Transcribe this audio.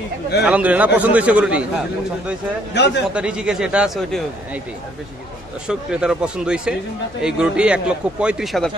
আলহামদুলিল্লাহ। না পছন্দ হয়েছে গরুটি? হ্যাঁ, পছন্দ হয়েছে। কিসমতে রিজিকে যেটা আছে ওইটাই হবে। এইটাই। দর্শক, ক্রেতারও পছন্দ হয়েছে এই গরুটি 1,35,000।